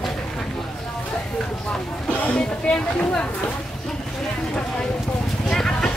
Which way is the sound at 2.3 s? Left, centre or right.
Left.